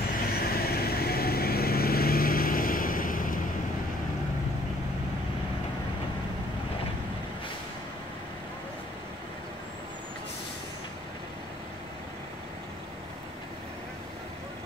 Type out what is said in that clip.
(no speech)